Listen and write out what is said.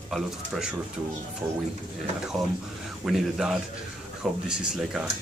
A lot of pressure for win at home. We needed that. I hope this is like a